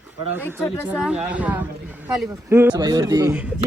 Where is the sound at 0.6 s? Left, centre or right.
Centre.